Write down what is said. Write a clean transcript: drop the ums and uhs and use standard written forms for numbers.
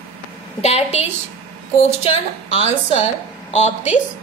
That is question answer of this.